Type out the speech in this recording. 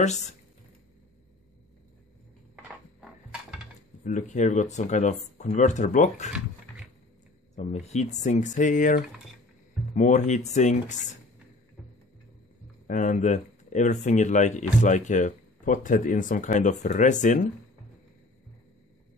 If you look here, we got some kind of converter block, some heat sinks here, more heat sinks, and everything is potted in some kind of resin.